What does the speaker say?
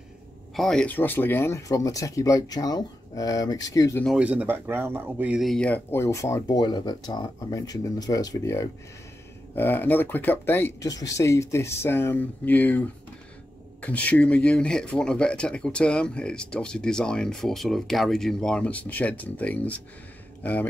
Hi, it's Russell again from the Techie Bloke channel. Excuse the noise in the background, that will be the oil-fired boiler that I mentioned in the first video. Another quick update, just received this new consumer unit, for want of a better technical term. It's obviously designed for sort of garage environments and sheds and things.